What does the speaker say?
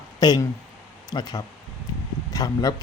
เต็ง นะครับ ทำแล้ว